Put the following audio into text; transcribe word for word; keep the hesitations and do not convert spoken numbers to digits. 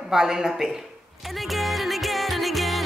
Valen la pena.